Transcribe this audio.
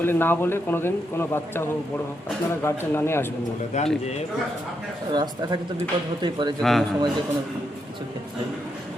বলে না বলে কোনোদিন কোনো বাচ্চা হোক বড় হোক আপনারা গার্জেন না নিয়ে আসবেন না। রাস্তাঘাটে তো বিপদ হতেই পারে যে কোনো সময়, যে কোনো কিছু ক্ষেত্রে।